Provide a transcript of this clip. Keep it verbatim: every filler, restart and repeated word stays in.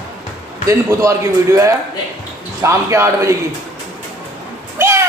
दिन बुधवार की वीडियो है, शाम के आठ बजे की।